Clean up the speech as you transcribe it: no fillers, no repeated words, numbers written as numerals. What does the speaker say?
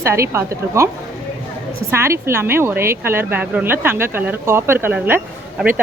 சாரீ பார்த்துட்ருக்கோம். ஸோ சாரீ ஃபுல்லாமே ஒரே கலர் பேக்ரவுண்டில் தங்க கலர், காப்பர் கலரில் அப்படியே.